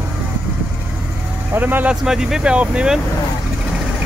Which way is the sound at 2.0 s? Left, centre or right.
Centre.